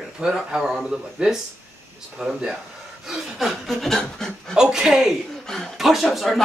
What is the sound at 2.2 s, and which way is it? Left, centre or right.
A man's voice, centre.